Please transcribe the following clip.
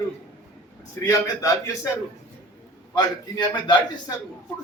Syria మీద దాడి చేశారు, వాళ్ళు కీనియా మీద దాడి చేశారు. ఇప్పుడు.